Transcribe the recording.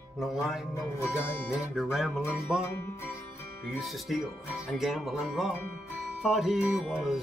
Now I know a guy named Ramblin' Bob who used to steal and gamble and rob. Thought he was.